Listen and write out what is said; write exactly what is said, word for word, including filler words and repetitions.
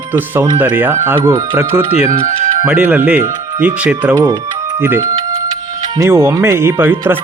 ಮತ್ತು ಸೌಂದರ್ಯ ಹಾಗೂ ಪ್ರಕೃತಿಯ ಮಡಿಲಲ್ಲಿ ಈ ಕ್ಷೇತ್ರವು ಇದೆ. ನೀವು ಒಮ್ಮೆ ಈ ಪವಿತ್ರ.